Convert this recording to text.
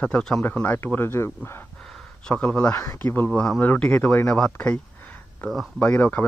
সাথে হচ্ছে আমরা এখন আরেকটু পরে যে সকালবেলা কি বলবো, আমরা রুটি খাইতে পারি না, ভাত খাই, তো বাকিরাও খাবে।